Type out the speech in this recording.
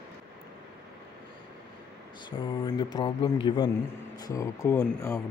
So in the problem given, so cone of